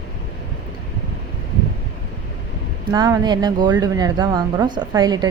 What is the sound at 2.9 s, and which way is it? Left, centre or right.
A woman's voice, centre.